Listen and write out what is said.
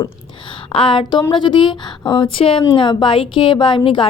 আর তোমরা যদি হচ্ছে বাইকে বা এমনি গাড়ি।